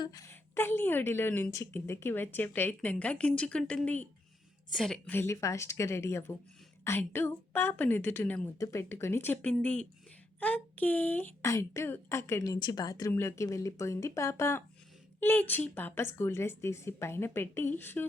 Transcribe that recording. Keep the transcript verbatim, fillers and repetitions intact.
తల్లి ఒడిలో నుంచి కిందకి వచ్చే ప్రయత్నంగా గింజుకుంటుంది. సరే వెళ్ళి ఫాస్ట్గా రెడీ అవ్వు అంటూ పాప నుదుటిన ముద్దు పెట్టుకొని చెప్పింది. ఓకే అంటూ అక్కడి నుంచి బాత్రూంలోకి వెళ్ళిపోయింది పాప. లేచి పాప స్కూల్ డ్రెస్ తీసి పైన పెట్టి షూస్.